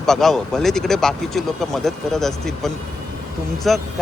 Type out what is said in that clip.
बघावं. भले तिकडे बाकीचे लोक मदत करत असतील, पण तुमचं.